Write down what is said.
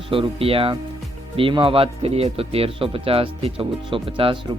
રૂપિયા. બીમાં વાત કરીએ તો 1350થી 1450 રૂપિયા.